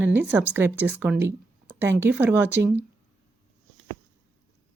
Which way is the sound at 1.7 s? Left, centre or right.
Centre.